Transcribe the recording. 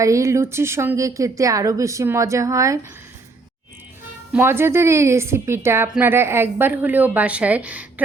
লুচির সঙ্গে খেতে আরও বেশি মজা হয়। মজাদার এই রেসিপিটা আপনারা একবার হলেও বাসায়।